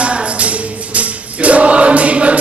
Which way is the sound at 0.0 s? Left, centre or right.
Right.